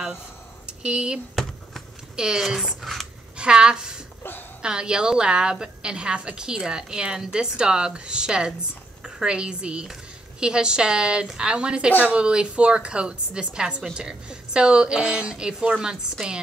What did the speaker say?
He is half yellow lab and half Akita, and this dog sheds crazy. He has shed, I want to say probably 4 coats this past winter. So in a 4-month span.